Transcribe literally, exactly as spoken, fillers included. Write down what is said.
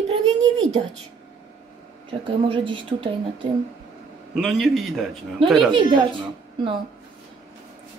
Prawie nie widać. Czekaj, może gdzieś tutaj na tym. No nie widać, no. Teraz No nie widać. No. No.